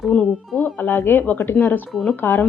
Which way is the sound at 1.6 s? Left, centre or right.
Left.